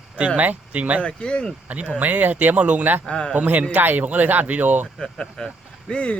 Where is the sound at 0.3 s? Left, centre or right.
Right.